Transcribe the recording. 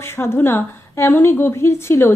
সাধনা এমনই গভীর ছিল।